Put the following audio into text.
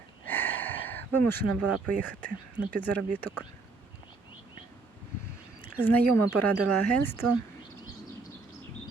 Вимушена була поїхати на підзаробіток. Знайома порадила агентство.